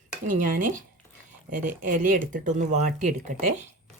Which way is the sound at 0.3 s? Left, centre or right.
Right.